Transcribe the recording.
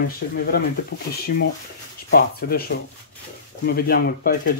Ma è veramente pochissimo spazio. Adesso, come vediamo, il package.